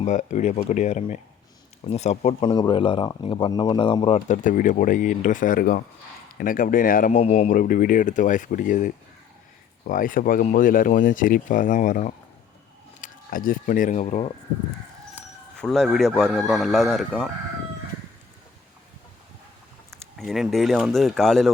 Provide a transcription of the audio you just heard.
Video பார்க்கக்கூடிய யாருமே கொஞ்சம் சப்போர்ட் பண்ணுங்கள் ப்ரோ. எல்லோரும் நீங்கள் பண்ண பண்ண தான் ப்ரோ அடுத்தடுத்த வீடியோ போட இன்ட்ரெஸ்ட்டாக இருக்கும். எனக்கு அப்படியே நேரமும் போகும் ப்ரோ இப்படி வீடியோ எடுத்து வாய்ஸ் குடிக்கிறது. வாய்ஸை பார்க்கும்போது எல்லோரும் கொஞ்சம் சிரிப்பாக தான் வரும். அட்ஜஸ்ட் பண்ணிடுங்க ப்ரோ. ஃபுல்லாக வீடியோ பாருங்கள் ப்ரோ, நல்லா தான் இருக்கும். ஏன்னா டெய்லியும் வந்து காலையில்.